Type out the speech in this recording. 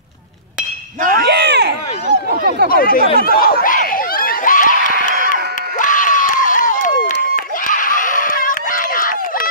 Yeah! Go, go, go, go, go, go, go, go!